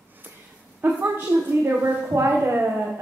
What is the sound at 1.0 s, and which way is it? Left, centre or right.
A woman's voice, right.